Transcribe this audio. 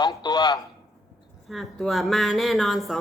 องตัว ห้าตัวมาแน่นอนสอง